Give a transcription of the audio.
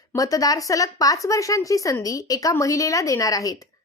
मतदार सलग 5 वर्षांची संधी एका महिलेला देणार आहेत.